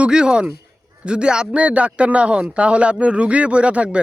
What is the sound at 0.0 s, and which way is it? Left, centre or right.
A man's voice, centre.